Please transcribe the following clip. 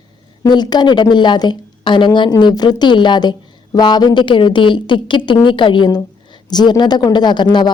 നിൽക്കാനിടമില്ലാതെ, അനങ്ങാൻ നിവൃത്തിയില്ലാതെ വാവിന്റെ കെഴുതിയിൽ തിക്കിത്തിങ്ങിക്കഴിയുന്നു ജീർണത കൊണ്ട് തകർന്നവ.